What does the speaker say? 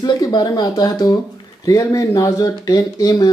Display के बारे में आता है तो Realme Narzo 10A में।